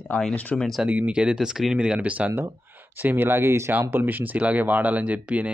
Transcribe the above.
ఆ ఇన్స్ట్రుమెంట్స్ అని మీకు ఏదైతే స్క్రీన్ మీద కనిపిస్తుందో సేమ్ ఇలాగే ఈ శాంపుల్ మిషన్స్ ఇలాగే వాడాలని చెప్పి.